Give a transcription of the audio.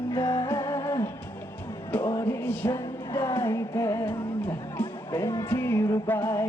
นะ โปรดให้ฉันได้เป็นที่ระบาย